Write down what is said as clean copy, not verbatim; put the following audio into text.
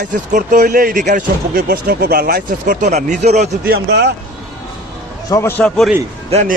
Licence করতে হইলে এই গাড়ি সম্পর্কে প্রশ্ন করবো, আর লাইসেন্স করতে না নিজেরও যদি আমরা সমস্যা পড়ি দেন।